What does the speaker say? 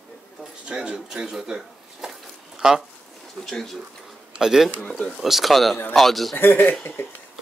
Just change it. Change it right there. Huh? So change it. I did? Right there. It's kind of. Oh, just.